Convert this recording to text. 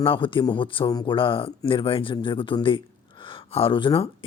పూర్ణాహుతి మహోత్సవం కూడా నిర్వహించడం జరుగుతుంది. ఆ రోజున.